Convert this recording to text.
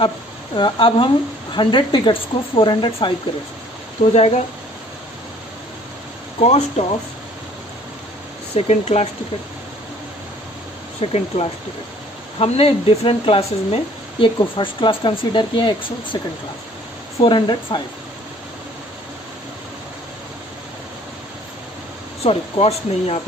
अब हम 100 टिकट्स को 405 करें तो हो जाएगा cost of second class ticket. Second class ticket हमने डिफरेंट क्लासेस में एक को first class consider किया, एक को second class. 405, sorry cost नहीं, यहाँ।